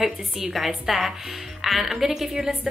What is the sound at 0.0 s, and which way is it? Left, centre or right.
A woman's voice, centre.